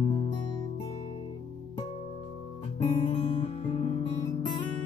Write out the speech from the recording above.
(no speech)